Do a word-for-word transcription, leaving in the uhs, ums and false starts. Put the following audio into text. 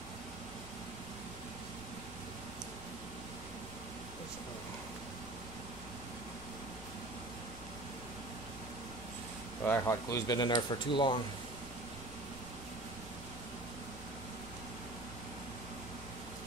Well, that hot glue's been in there for too long.